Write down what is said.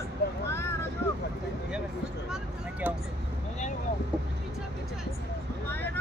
मैं क्या हूँ?